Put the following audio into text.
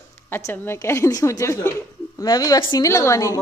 अच्छा, मैं कह रही थी मुझे भी, मैं भी वैक्सीन नहीं लगवानी।